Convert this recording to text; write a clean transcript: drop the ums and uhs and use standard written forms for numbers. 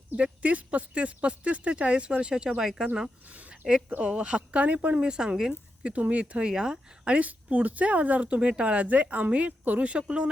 जे 30, 35, 35 ते 40 वर्षाच्या बायकांना एक हक्काने पण मी सांगेन की तुम्ही इथं या आणि पुढचे आजार तुम्ही टाळा, जे आम्ही करू शकलो.